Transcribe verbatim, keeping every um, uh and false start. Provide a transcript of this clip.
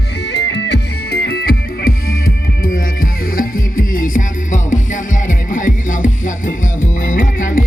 เมื่อครั้งละที่พี่ชักเบาจำละได้ไหมเราละถึงละหัวทาง